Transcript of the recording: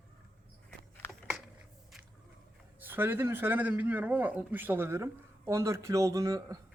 Söyledim mi söylemedim mi bilmiyorum ama unutmuş da olabilirim. 14 kilo olduğunu.